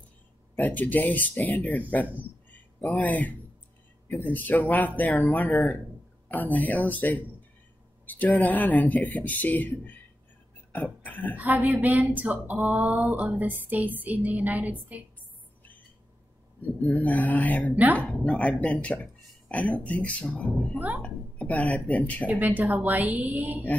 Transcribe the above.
by today's standard, but boy, you can still go out there and wonder on the hills they stood on, and you can see. Have you been to all of the states in the United States? No, I haven't. No? No, I've been to, I don't think so. What? But I've been to. You've been to Hawaii?